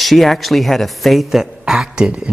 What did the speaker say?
She actually had a faith that acted.